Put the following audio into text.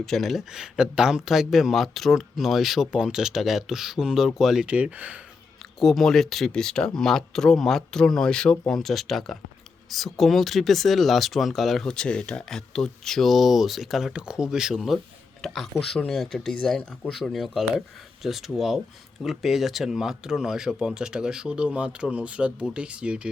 চ্যানেলে। এটার দাম থাকবে মাত্র 950 টাকা। এত সুন্দর কোয়ালিটির কোমলের থ্রি পিসটা মাত্র মাত্র 950 টাকা। সো কোমল থ্রি পিসের last one colour হচ্ছে এটা। এত জোস, এই কালারটা খুবই সুন্দর, একটা আকর্ষণীয় একটা ডিজাইন, আকর্ষণীয় colour, just wow. এগুলো পেয়ে যাচ্ছেন মাত্র 950 টাকা, শুধুমাত্র নুসরাত বুটিক্স ইউটিউব।